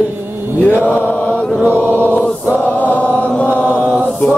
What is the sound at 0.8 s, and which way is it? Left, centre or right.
Chant, left.